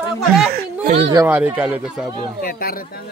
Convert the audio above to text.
Qué marica le te sapo. Te está retando.